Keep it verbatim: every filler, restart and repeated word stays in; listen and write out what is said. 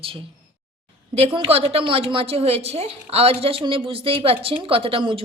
দেখুন কতটা মচমচে হয়েছে, আওয়াজটা শুনে বুঝতেই পারছেন কতটা মুচ।